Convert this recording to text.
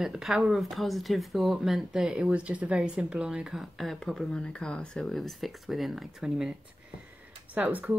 The power of positive thought meant that it was just a very simple problem on a car, so it was fixed within like 20 minutes. So that was cool.